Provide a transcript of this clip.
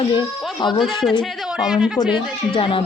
অবশ্যই কমেন্ট করে জানাবে।